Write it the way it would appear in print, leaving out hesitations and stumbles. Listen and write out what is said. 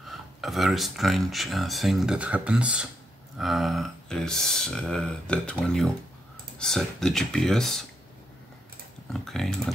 A very strange thing that happens is that when you set the GPS, okay,